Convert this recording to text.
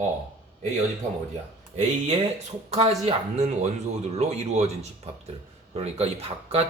A 여집합 어디야? A에 속하지 않는 원소들로 이루어진 집합들. 그러니까 이 바깥.